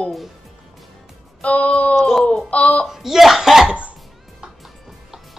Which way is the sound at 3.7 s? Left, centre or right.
Right.